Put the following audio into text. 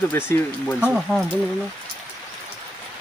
তো বেশি বলছো। হ্যাঁ, বলো বলো।